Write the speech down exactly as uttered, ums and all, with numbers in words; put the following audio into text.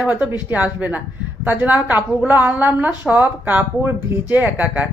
হয়তো বৃষ্টি আসবে না, তার জন্য আমি কাপড়গুলো আনলাম না, সব কাপড় ভিজে একাকার।